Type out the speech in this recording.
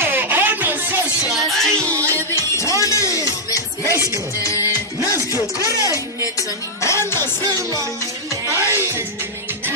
Ona sasa. Tony, let's go. Let's go. Kore. Anasema. Ai.